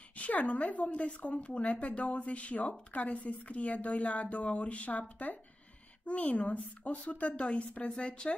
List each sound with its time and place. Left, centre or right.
0.1 s a woman's voice: left